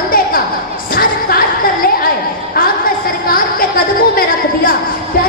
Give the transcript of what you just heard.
बंदे का सर काट कर ले आए, आकर सरकार के कदमों में रख दिया।